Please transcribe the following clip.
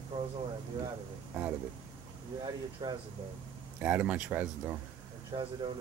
Alprazolam, you're out of it. Out of it. You're out of your trazodone. Out of my trazodone. And trazodone.